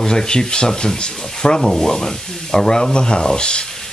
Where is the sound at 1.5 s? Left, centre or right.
Centre; by 3.6 s left.